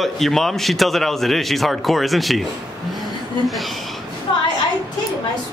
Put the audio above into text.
Your mom, she tells it how it is. She's hardcore, isn't she? No, I tell him, I